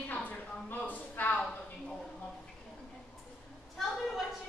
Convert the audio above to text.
Encountered a most foul-looking old woman. Tell me what you